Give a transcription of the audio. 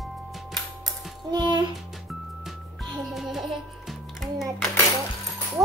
ねえ。